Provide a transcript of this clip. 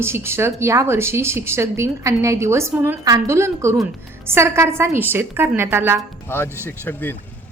शिक्षक यावर्षी शिक्षक दिन अन्याय दिवस म्हणून आंदोलन करून सरकारचा निषेध करण्यात आला. आज शिक्षक दिन.